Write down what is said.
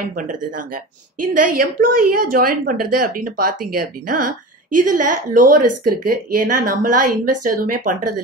பண்றது தாங்க. இந்த எம்ப்ளாயியா ஜாயின் பண்றது அப்படின்னு பாத்தீங்க அப்படின்னா இதுல லோ ரிஸ்க் இருக்கு. ஏன்னா நம்மளா இன்வெஸ்ட் எதுவுமே பண்றது.